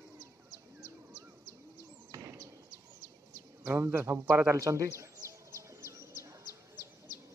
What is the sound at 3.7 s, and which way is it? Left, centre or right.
Speech, right.